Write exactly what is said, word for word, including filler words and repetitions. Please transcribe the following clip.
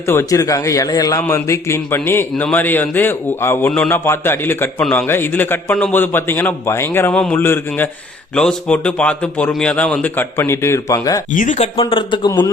வச்சிருக்காங்க. இலையெல்லாம் வந்து க்ளீன் பண்ணி இந்த மாதிரி வந்து ஒன்னொன்னா பார்த்து அடியில கட் பண்ணுவாங்க. இதுல கட் பண்ணும்போது பாத்தீங்கன்னா பயங்கரமா முள்ளு இருக்குங்க. கிளவுஸ் போட்டு பார்த்து பொறுமையா தான் வந்து கட் பண்ணிட்டு இருப்பாங்க. இது கட் பண்றதுக்கு முன்னாடி.